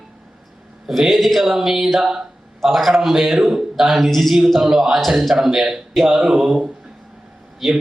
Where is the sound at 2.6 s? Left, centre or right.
Centre.